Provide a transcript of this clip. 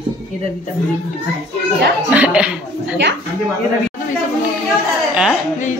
ये रविता क्या? क्या? हाँ?